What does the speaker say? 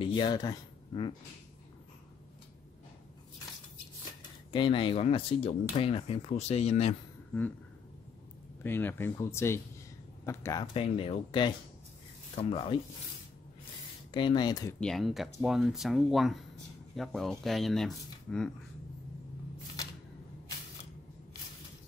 Bị dơ thôi. Cây này vẫn là sử dụng phen là phen Fuji nha anh em. Phen là phen Fuji, tất cả phen đều ok, không lỗi. Cây này thuộc dạng carbon sáng quăng, rất là ok nha anh em.